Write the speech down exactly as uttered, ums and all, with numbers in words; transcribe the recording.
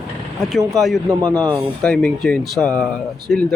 At yung kayod naman ng timing chain sa cylinder.